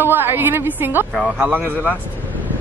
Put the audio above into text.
What, are you gonna be single? Bro, how long does it last?